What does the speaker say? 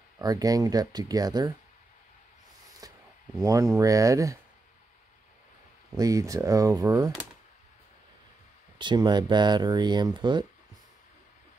are ganged up together. One red leads over to my battery input.